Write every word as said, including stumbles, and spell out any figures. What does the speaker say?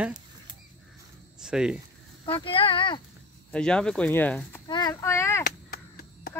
सही। यहाँ पे कोई नहीं है। आया।